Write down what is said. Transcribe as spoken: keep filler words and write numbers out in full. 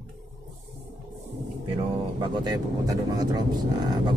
Pero bago tayo pupunta doon mga trops, uh, bago